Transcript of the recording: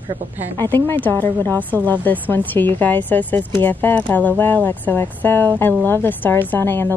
Purple pen. I think my daughter would also love this one too, you guys. So it says BFF, LOL, XOXO. I love the stars on it and the